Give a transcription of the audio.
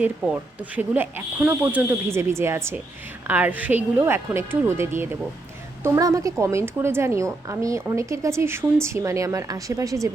পর, তো সেগুলো এখনও পর্যন্ত ভিজে ভিজে আছে, আর সেইগুলোও এখন একটু রোদে দিয়ে দেবো। তোমরা আমাকে কমেন্ট করে জানিও, আমি অনেকের কাছেই শুনছি, মানে আমার আশেপাশে যে